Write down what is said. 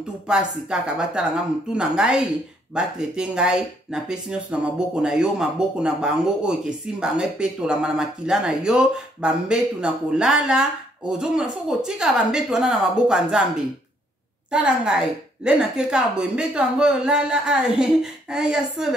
Pasi kaka batala nga mutu na ngai, batraite ngai, napesi nyonso na maboko na yo, maboko na bango oyo ekesimba ngai, petolama na makila na yo. Bambetu na kolala, ozomona, faut kotika bambetu wana na maboko ya Nzambe. Tala ngai le nake kaka boye, mbeto yango oyo lala ya solo.